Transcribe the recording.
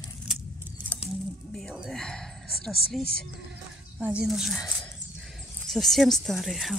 Белые срослись. Один уже совсем старый, а